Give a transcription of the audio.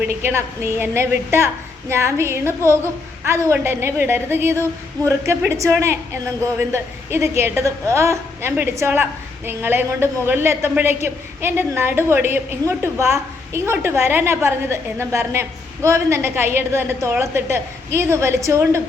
പിടിക്കണം, നീ എന്നെ വിട്ടാ ഞാൻ വീണു പോകും, അതുകൊണ്ട് എന്നെ വിടരുത് ഗീതു, മുറുക്കെ പിടിച്ചോണേ എന്നും ഗോവിന്ദ്. ഇത് കേട്ടതും ഓ ഞാൻ പിടിച്ചോളാം, നിങ്ങളെയും കൊണ്ട് മുകളിലെത്തുമ്പോഴേക്കും എന്റെ നടുവൊടിയും, ഇങ്ങോട്ട് വാ, ഇങ്ങോട്ട് വരാനാ പറഞ്ഞത് എന്നും പറഞ്ഞ് ഗോവിന്ദന്റെ കൈയെടുത്ത് തന്റെ തോളത്തിട്ട് ഗീതു വലിച്ചോണ്ട്.